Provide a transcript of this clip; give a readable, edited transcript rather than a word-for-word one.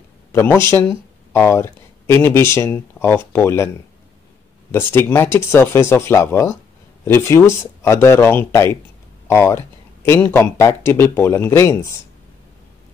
Promotion or inhibition of pollen. The stigmatic surface of flower refuse other wrong type or incompatible pollen grains.